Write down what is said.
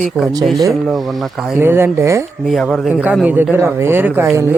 కండిషన్లో ఉన్న కాయిన్ లేదంటే మీ ఎవరి దగ్గర ఇంకా మీ దగ్గర రేర్ కాయిన్లు.